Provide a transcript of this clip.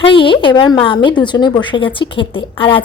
খাইয়ে এবার মা আমি দুজনে বসে গেছি খেতে। আর।